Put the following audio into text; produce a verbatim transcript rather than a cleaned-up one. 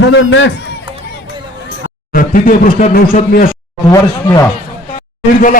Next. তৃতীয় পুরস্কার নৌশাদ মিয়া, ওয়ারিশ মিয়া। দীর্ঘলা।